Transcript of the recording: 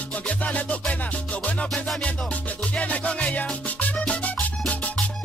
Confiésale tus penas, los buenos pensamientos que tú tienes con ella.